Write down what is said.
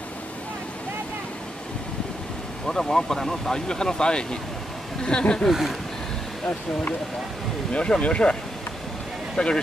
我这网不但能杀鱼，还能杀爱心。没有事，没有事，这个是。